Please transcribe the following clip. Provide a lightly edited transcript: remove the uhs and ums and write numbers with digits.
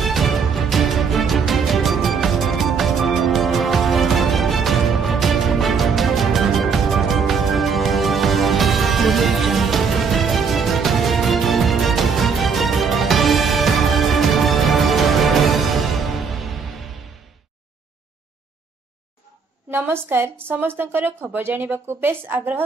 ନମସ୍କାର, ସମସ୍ତଙ୍କର ଖବର ଜାଣିବାକୁ ବେଶ ଆଗ୍ରହ।